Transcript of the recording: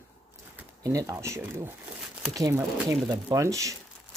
In it, I'll show you. It came with a bunch.